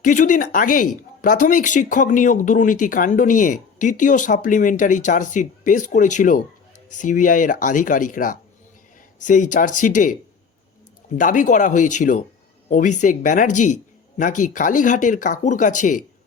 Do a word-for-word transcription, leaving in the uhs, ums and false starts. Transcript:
কিছুদিন আগেই প্রাথমিক শিক্ষক নিয়োগ দুর্নীতি কাণ্ড নিয়ে তৃতীয় সাপ্লিমেন্টারি চার্জশিট পেশ করেছিল সিবিআইয়ের আধিকারিকরা। সেই চার্জশিটে দাবি করা হয়েছিল, অভিষেক ব্যানার্জি নাকি কালীঘাটের কাকুর কাছে।